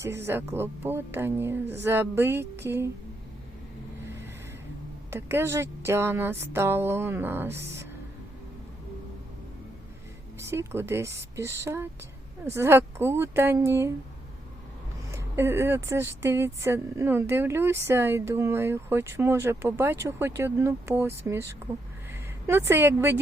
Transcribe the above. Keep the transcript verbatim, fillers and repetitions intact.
Всі заклопотані, забиті. Таке життя настало у нас. Всі кудись спішать, закутані. Е, Це ж дивіться, ну, дивлюся і думаю, хоч може побачу хоч одну посмішку. Ну, це якби.